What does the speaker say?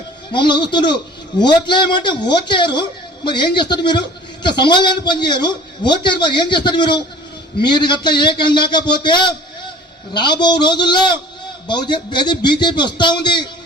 మమ్మల్ని చూస్తుండ్రు. ఓట్లేయమంటే ఓట్లేయరు, మరి ఏం చేస్తారు మీరు? ఇట్లా సమాజాన్ని పనిచేయరు, ఓట్లేరు, మరి ఏం చేస్తారు మీరు? మీరు గట్ల ఏకం కాకపోతే రాబో రోజుల్లో బీజేపీ వస్తూ ఉంది.